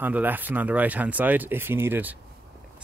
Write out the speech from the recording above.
On the left and on the right hand side if you needed.